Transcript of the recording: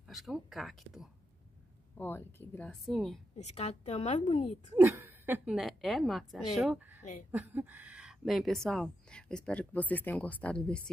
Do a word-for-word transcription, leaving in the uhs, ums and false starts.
Acho que é um cacto. Olha que gracinha. Esse cacto é o mais bonito. Né? É, Marcos, você achou? É, é. Bem, pessoal, eu espero que vocês tenham gostado desse